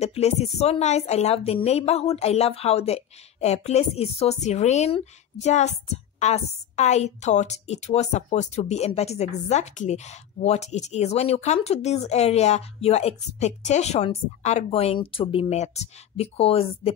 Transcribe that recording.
The place is so nice. I love the neighborhood. I love how the place is so serene, just as I thought it was supposed to be, and that is exactly what it is. When you come to this area, your expectations are going to be met because the